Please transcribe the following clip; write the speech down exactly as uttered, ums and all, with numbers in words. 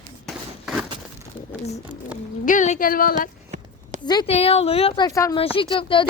Günlük helvalar. Zeytinyağlı yaprak sarma, çiğ köfte.